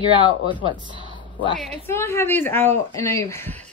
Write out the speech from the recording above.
Figure out with what's left. Okay, I still don't have these out, and I